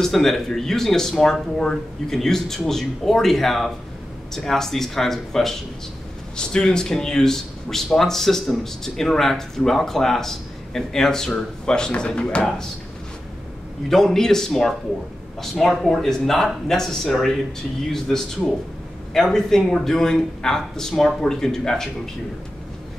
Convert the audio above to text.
System that if you're using a smartboard, you can use the tools you already have to ask these kinds of questions. Students can use response systems to interact throughout class and answer questions that you ask. You don't need a smartboard. A smartboard is not necessary to use this tool. Everything we're doing at the smartboard you can do at your computer.